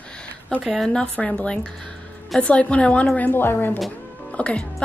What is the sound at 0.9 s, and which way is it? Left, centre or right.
A woman's voice, centre.